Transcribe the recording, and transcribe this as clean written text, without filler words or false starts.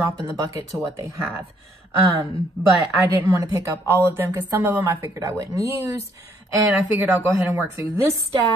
Drop in the bucket to what they have. But I didn't want to pick up all of them because some of them I figured I wouldn't use. And I figured I'll go ahead and work through this stack.